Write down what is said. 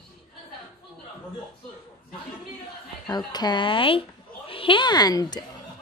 Okay. Hand.